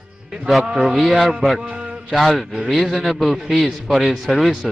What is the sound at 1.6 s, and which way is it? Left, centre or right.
Mantra, centre.